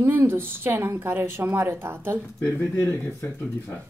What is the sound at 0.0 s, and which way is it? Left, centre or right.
Speech, right.